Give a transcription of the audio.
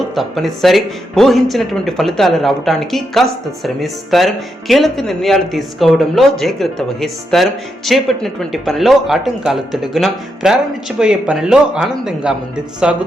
తప్పనిసరి. ఊహించినటువంటి ఫలితాలు రావటానికి కాస్త శ్రమిస్తారు. కీలక నిర్ణయాలు తీసుకోవడంలో జాగ్రత్త వహిస్తారు. చేపట్టినటువంటి పనిలో ఆటంకాలు తొలగున. ప్రారంభించబోయే పనిలో ఆనందంగా ముందుకు సాగుతారు.